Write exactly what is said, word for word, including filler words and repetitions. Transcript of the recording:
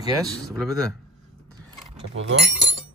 Yes, το βλέπετε. Και από εδώ.